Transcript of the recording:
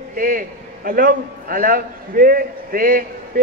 टे। Allow. Allow. वे। वे।